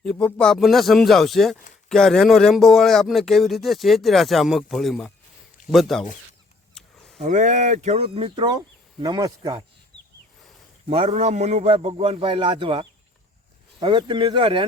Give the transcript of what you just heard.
એ પપ્પા આપણને સમજાવશે કે આ રેનો રેમ્બોવાળા આપણે કેવી રીતે છેતર્યા છે આ મગફળીમાં. બતાવો. હવે ખેડૂત મિત્રો નમસ્કાર, મારું નામ મનુભાઈ ભગવાનભાઈ લાધવા. હવે તમે જો.